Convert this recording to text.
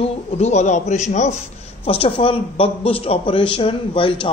Do all the operation of, first of all, Buckboost operation while